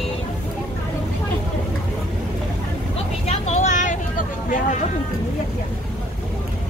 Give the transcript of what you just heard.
嗰邊有冇啊？去嗰邊睇下。嗰邊仲有一隻。